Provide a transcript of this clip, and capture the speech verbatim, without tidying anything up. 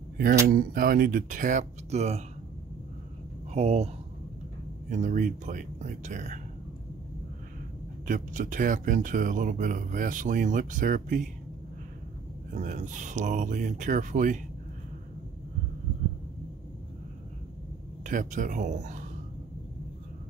Here, and now I need to tap the hole in the reed plate right there. Dip the tap into a little bit of Vaseline lip therapy, and then slowly and carefully tap that hole.